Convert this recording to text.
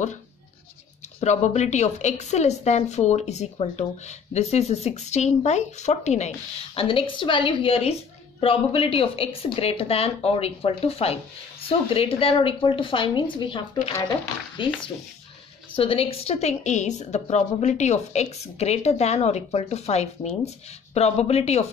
Probability of x less than 4 is equal to, this is 16 by 49. And the next value here is probability of x greater than or equal to 5. So greater than or equal to 5 means we have to add up these two. So the next thing is the probability of x greater than or equal to 5 means probability of